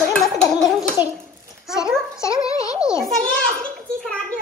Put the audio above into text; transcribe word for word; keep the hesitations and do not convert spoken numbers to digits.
मस्त गरम गरम खिचड़ी। शर्म शर्म है नहीं है। चीज खराब।